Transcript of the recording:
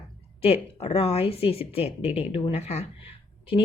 747 เด็กๆดูนะคะ ทีนี้